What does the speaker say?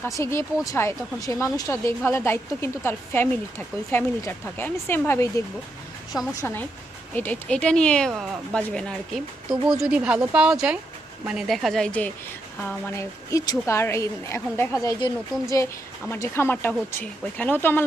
কাছে গিয়ে পৌঁছায়, তখন সেই মানুষটার দেখভালের দায়িত্ব কিন্তু তার ফ্যামিলির থাকে, ওই ফ্যামিলিটার থাকে। আমি সেমভাবেই দেখব, সমস্যা নাই, এটা এটা নিয়ে বাজবে না আর কি। তবুও যদি ভালো পাওয়া যায়, মানে দেখা যায় যে মানে ইচ্ছুক। আর এই এখন দেখা যায় যে নতুন যে আমার যে খামারটা হচ্ছে, ওইখানেও তো আমার।